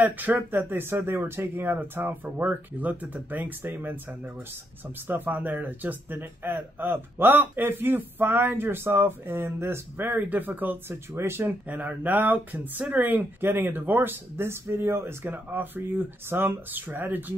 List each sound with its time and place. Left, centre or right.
0.0 s speech: right
11.6 s speech: centre